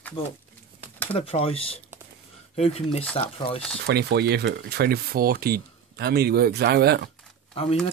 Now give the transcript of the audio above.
But for the price, who can miss that price? 24 years, 2040. How many works out at? I mean,